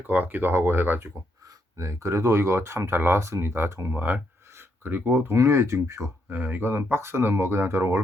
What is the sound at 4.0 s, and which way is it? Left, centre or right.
Speech, right.